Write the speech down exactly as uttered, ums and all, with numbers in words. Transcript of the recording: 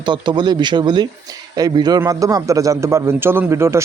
তথ্যবলী, বিষয়বলি এই ভিডিওর মাধ্যমে আপনারা জানতে পারবেন। চলুন ভিডিওটা।